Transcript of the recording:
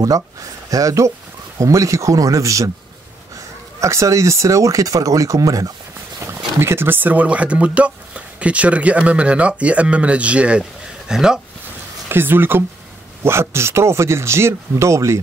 هنا هادو هما اللي كيكونوا هنا في الجنب. أكثرية ديال السراول كيتفرقعوا لكم من هنا، ملي كتلبس السروال واحد المدة كيتشرق يا اما من هنا يا اما من هاد الجهة هادي. هنا كيزيدوا لكم واحد الجطروفه ديال الجين مضوبلين.